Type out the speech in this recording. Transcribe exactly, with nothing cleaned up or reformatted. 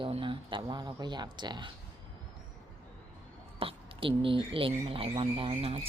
ยวนะ แต่ว่าเราก็อยากจะ ตัดกิ่งนี้เล็งมาหลายวันแล้วนะ